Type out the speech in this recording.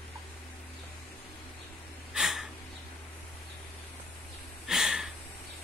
(no speech)